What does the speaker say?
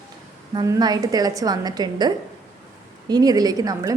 നന്നായിട്ട് തിളച്ച് വന്നിട്ടുണ്ട്. ഇനി ഇതിലേക്ക് നമ്മൾ